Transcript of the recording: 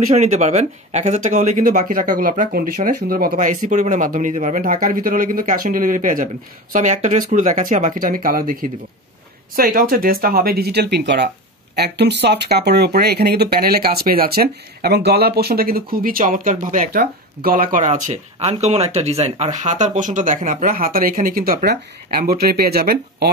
কন্ডিশনে নিতে পারবেন। 1000 টাকা হলে কিন্তু বাকি টাকাগুলো আপনারা কন্ডিশনে সুন্দর মতো বা এসি পরিবহনের মাধ্যমে নিতে পারবেন। ঢাকার ভিতরে হলে কিন্তু cash on delivery পেয়ে যাবেন। সো আমি একটা ড্রেস খুলে দেখাচ্ছি আর বাকিটা আমি কালার দেখিয়ে দিব। সো এটা হচ্ছে ড্রেসটা হবে ডিজিটাল প্রিন্ট করা, একদম সফট কাপড়ের উপরে। এখানে কিন্তু প্যানেলে কাজ পেয়ে যাচ্ছেন এবং গলার পোর্শনটা কিন্তু খুবই চমৎকার ভাবে একটা গলা করা আছে, আনকমন একটা ডিজাইন। আর হাতার পোর্শনটা দেখেন আপনারা, হাতার এখানে কিন্তু আপনারা এমব্রয়ডারি পেয়ে যাবেন।